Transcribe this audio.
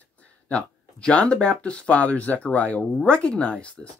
Now, John the Baptist's father, Zechariah, recognized this.